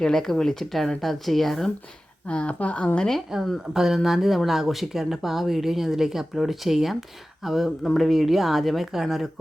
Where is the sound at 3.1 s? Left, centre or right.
Centre.